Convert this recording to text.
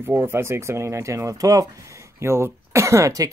4, 5, 6, 7, 8, 9, 10, 11, 12. You'll take